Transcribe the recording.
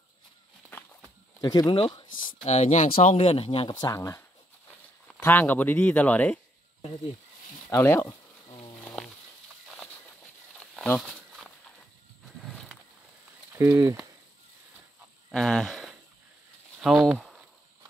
ເຈົ້າຄິດເບິ່ງດູ ຍ່າງ 2 ເດືອນນະ ຍ່າງກັບຊ້າງນະ ທາງກໍບໍ່ໄດ້ດີຕະຫຼອດເດ້. ເອົາແລ້ວເນາະ ຄືເຮົາ